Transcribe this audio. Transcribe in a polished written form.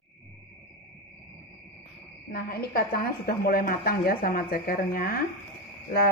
Nah, ini kacangnya sudah mulai matang ya sama cekernya.